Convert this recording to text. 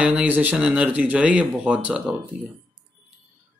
Ionisation energy जो है ये बहुत ज़्यादा होती है।